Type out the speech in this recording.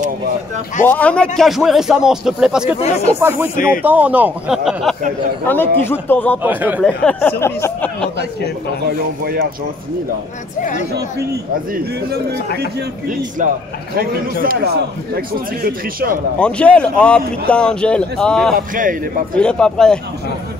Bon, un mec qui a joué récemment, s'il te plaît, parce que tes mecs qui n'ont pas joué depuis longtemps, non. Un mec qui joue de temps en temps, s'il te plaît. On va lui envoyer argent infini là. Argent infini. Vas-y. L'homme crédit infini. X là. Règle-nous ça là. Avec son style de tricheur là. Angel? Ah putain, Angel. Ah, Il est pas prêt, il est pas prêt. Il est pas prêt.